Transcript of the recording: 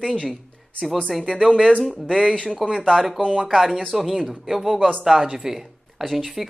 Entendi. Se você entendeu mesmo, deixe um comentário com uma carinha sorrindo. Eu vou gostar de ver. A gente fica